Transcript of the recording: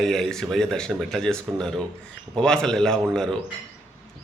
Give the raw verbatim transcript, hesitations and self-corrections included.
అయ్యాయి, శివయ్య దర్శనం ఎట్లా చేసుకున్నారు, ఉపవాసాలు ఎలా ఉన్నారు.